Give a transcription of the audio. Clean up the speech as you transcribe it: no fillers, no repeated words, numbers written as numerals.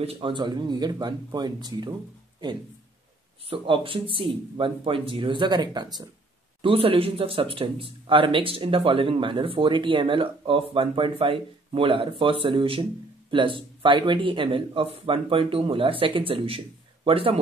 Which on solving we get 1.0 N. So option C, 1.0 is the correct answer. Two solutions of substance are mixed in the following manner: 480 ml of 1.5 molar first solution plus 520 ml of 1.2 molar second solution. What is the